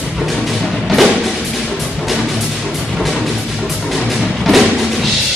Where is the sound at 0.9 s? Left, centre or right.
Centre.